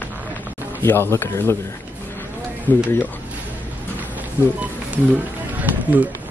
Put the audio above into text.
Y'all, look at her, look at her. Look at her, y'all. Look, look, look.